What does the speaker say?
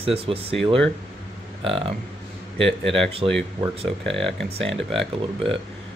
This with sealer, it actually works okay. I can sand it back a little bit.